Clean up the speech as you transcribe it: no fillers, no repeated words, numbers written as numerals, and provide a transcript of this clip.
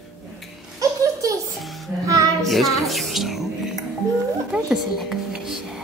Ik wil deze. Jij het vasthouden. Dat is een lekker flesje.